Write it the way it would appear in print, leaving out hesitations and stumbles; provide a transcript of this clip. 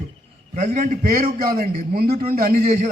President పేరు కాదండి, ముందుటుండి అన్ని చేసేది.